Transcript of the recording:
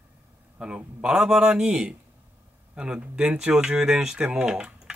バラバラに電池を充電しても。